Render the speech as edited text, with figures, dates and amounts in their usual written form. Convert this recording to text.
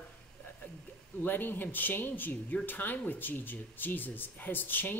letting him change you. Your time with Jesus has changed.